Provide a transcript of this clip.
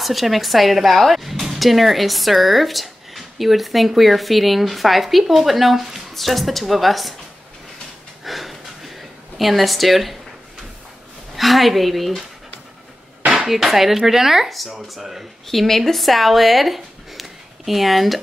Which I'm excited about. Dinner is served. You would think we are feeding 5 people, but no, it's just the 2 of us. And this dude. Hi, baby. You excited for dinner? So excited. He made the salad, and